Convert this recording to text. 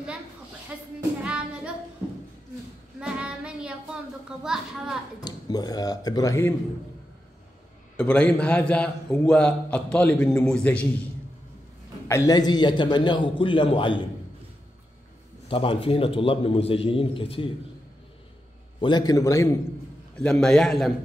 وحسن تعامله مع من يقوم بقضاء حوائجه. إبراهيم هذا هو الطالب النموذجي الذي يتمناه كل معلم. طبعا في هنا طلاب نموذجيين كثير، ولكن إبراهيم لما يعلم.